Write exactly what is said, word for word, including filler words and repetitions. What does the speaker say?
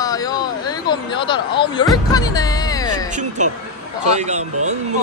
여, 일곱, 여덟, 아홉, 열 칸이네. 십 층 터. 저희가 한번.